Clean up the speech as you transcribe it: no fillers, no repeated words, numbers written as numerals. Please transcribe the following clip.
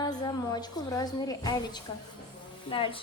На замочку в розмірі елічка. Далі.